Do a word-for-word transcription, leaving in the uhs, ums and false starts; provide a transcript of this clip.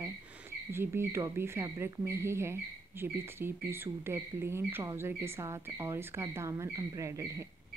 ये भी dobby fabric में ही है। ये भी three piece suit है प्लेन ट्राउज़र के साथ और इसका दामन एम्ब्रॉयडर्ड है।